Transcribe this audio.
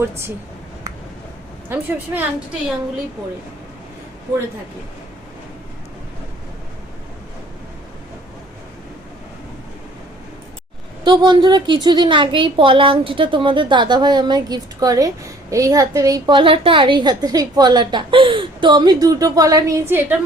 পরছি। আমি সবসময় আংটিটা এই আঙ্গুলেই পরে পরে থাকি। তো বন্ধুরা, কিছুদিন আগেই পলা আংটিটা তোমাদের দাদাভাই আমায় গিফট করে, এই হাতের এই পলাটা আর এই হাতের এই পলাটা। তো আমি দুটো পলা নিয়েছি। এটার।